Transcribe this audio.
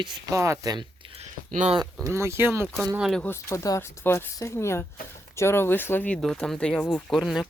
Спати. На моєму каналі Господарство Арсенія вчора вийшло відео, там, де я був.